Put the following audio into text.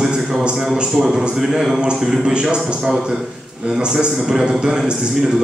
Яка вас не влаштовує або роздивляє, ви можете в будь-який час поставити на сесію на порядок денний, внести зміни до.